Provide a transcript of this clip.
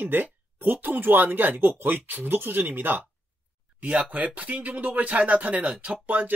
인데 보통 좋아하는 게 아니고 거의 중독 수준입니다. 미야코의 푸딩 중독을 잘 나타내는 첫 번째.